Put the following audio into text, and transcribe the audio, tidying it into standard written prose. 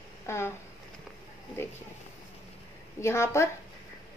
देखिए यहाँ पर।